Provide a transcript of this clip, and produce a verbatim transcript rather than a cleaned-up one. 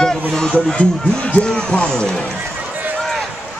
Number thirty-two, D J Potter.